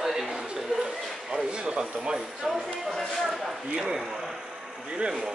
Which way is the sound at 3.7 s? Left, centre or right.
Centre.